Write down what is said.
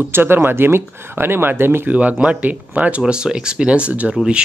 ઉચ્ચતર માધ્યમિક અને માધ્યમિક વિભાગ માટે 5 વર્ષનો એક્સપિરિયન્સ જરૂરી છે.